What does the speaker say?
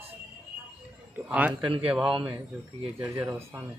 तो आवंटन के अभाव में जो कि ये जर्जर अवस्था में।